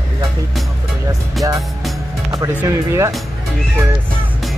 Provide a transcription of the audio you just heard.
Ya ¿no? Pero ya apareció en mi vida y pues.